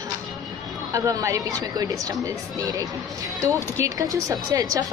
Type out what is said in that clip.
अब हमारे बीच में कोई डिस्टर्बेंस नहीं रहेगी। तो गिट का जो सबसे अच्छा।